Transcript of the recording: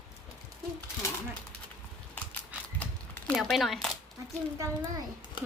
หอมอ่ะ เหนียวไปหน่อย มากินกันเลย